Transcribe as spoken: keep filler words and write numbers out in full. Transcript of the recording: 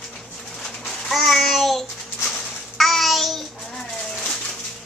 I. I.